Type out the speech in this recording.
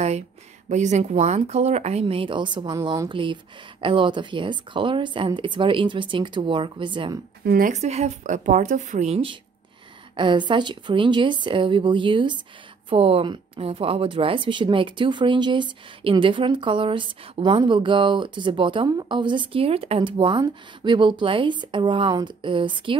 By using one color, I made also one long leaf. A lot of, yes, colors, and it's very interesting to work with them. Next we have a part of fringe. Such fringes we will use for our dress. We should make two fringes in different colors. One will go to the bottom of the skirt and one we will place around skirt.